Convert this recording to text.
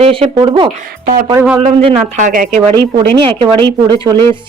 এসে পরবো। তারপরে ভাবলাম যে না থাক, একেবারেই পরে নি, একেবারেই পরে চলে এসেছি।